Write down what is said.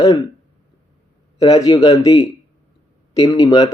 રાજીવ ગાંધી તેમની માતા.